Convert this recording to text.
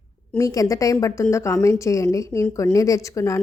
మీకు ఎంత టైం పడుతుందో కామెంట్ చేయండి. నేను కొన్ని తెచ్చుకున్నాను.